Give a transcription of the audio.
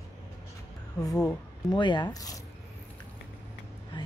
Vou molhar.